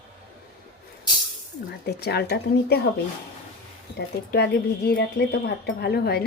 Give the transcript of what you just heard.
ভাতের চালটা তো নিতে হবেই, এটাতে একটু আগে ভিজিয়ে রাখলে তো ভাতটা ভালো হয় না।